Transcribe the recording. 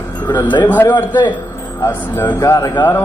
तिकडं लय भारी वाटतंय, असलं गार गार.